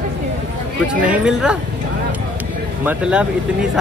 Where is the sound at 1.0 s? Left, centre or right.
Centre.